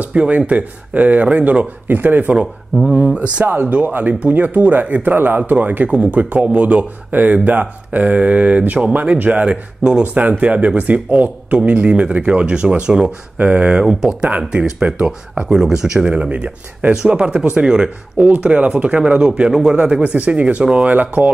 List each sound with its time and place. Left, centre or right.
0.1 s a man's voice: right
1.9 s speech: right
2.3 s speech: centre
3.4 s a man's voice: right; by 13.1 s centre
13.4 s speech: right
13.7 s speech: centre
14.3 s a man's voice: right
16.1 s a man's voice: right
16.9 s a man's voice: centre
20.0 s a man's voice: right